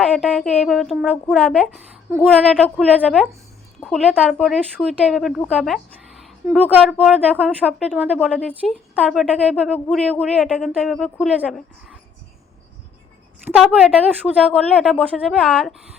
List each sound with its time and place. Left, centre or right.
0.0 s speech: centre
13.4 s speech: centre